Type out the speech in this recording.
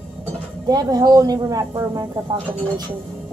They have a Hello Neighbor map for Minecraft Pocket Edition.